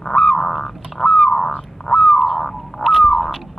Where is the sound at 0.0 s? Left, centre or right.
Left.